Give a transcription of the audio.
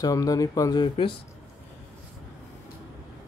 Jamdani panjabi piece.